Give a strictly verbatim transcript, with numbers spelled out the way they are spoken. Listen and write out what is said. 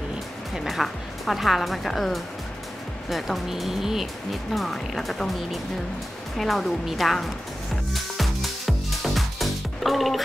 เห็นไหมคะ พอทาแล้วมันก็เออ เหลือตรงนี้นิดหน่อย แล้วก็ตรงนี้นิดนึง ให้เราดูมีดั้ง โอ